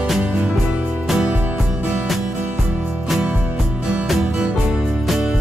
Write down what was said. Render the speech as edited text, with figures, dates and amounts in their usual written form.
(no speech)